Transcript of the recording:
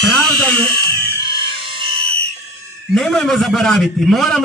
Pravda je, nemojmo zaboraviti, moramo.